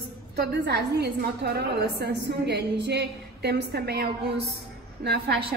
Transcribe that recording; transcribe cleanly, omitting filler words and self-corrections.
Todas as linhas, Motorola, Samsung, LG, temos também alguns na faixa